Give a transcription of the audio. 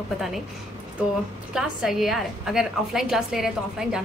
पता नहीं। तो क्लास चाहिए यार, अगर ऑफलाइन क्लास ले रहे हैं तो ऑफलाइन जाना।